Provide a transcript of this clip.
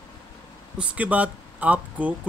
उसके बाद आपको